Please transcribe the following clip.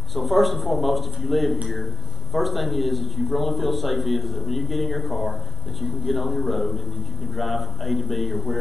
So first and foremost, if you live here, first thing is that you really feel safe is that when you get in your car, that you can get on your road and that you can drive from A to B or wherever.